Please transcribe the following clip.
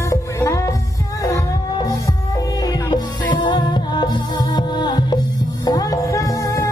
Adalah air mata.